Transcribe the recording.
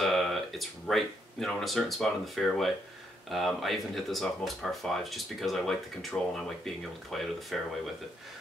It's right, you know, in a certain spot in the fairway. I even hit this off most par fives just because I like the control and I like being able to play out of the fairway with it.